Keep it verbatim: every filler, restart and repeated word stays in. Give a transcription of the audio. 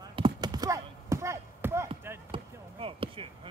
Fred, Fred, Fred. Dad, you kill him. Oh shit.